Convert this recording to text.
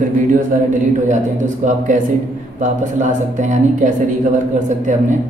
Videos वगैरह delete हो जाते हैं तो उसको आप कैसे वापस ला सकते हैं, यानी कैसे रिकवर कर सकते हैं अपने।